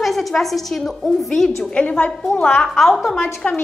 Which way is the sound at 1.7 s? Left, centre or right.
Left.